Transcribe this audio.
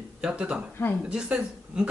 やってたのよ。はい。実際。